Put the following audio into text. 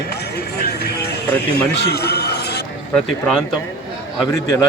ప్రతి మనిషి, ప్రతి ప్రాంతం అభివృద్ధి ఎలా